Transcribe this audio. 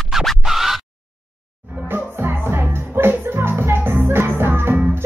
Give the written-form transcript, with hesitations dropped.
Last night, but he's a roughneck side.